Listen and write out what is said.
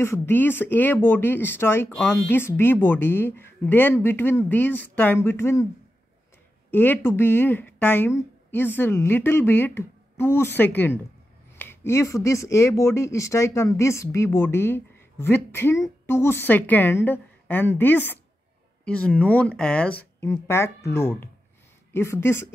If this A body strike on this B body, then between this time, between A to B time is a little bit 2 second. If this A body strike on this B body within 2 second, and this is known as impact load. If this